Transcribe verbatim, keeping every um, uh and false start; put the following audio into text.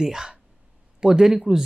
Poder, inclusive.